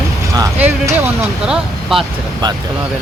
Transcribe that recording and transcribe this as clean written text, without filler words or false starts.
Every day ಒಂದೊಂದು ಥರ ಬಾತ್ ಇರುತ್ತೆ. ಬಾತ್.